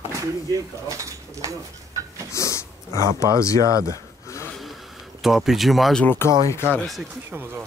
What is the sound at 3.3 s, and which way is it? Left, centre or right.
Speech, left.